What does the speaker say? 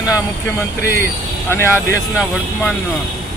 મુખ્યમંત્રી અને આ દેશના વર્તમાન